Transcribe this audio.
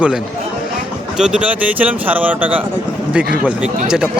করলেন? 14 টাকা চেয়েছিলাম, 12.5 টাকা বিক্রি করলেন। বিক্রি। যেটা।